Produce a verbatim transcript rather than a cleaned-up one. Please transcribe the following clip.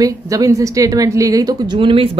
जब इनसे स्टेटमेंट ली गई तो जून में इस।